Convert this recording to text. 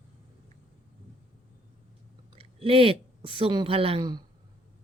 เลขทรงพลัง